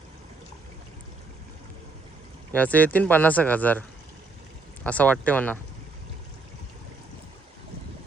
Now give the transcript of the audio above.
याचं येतील 50,000 असं वाटते म्हणा.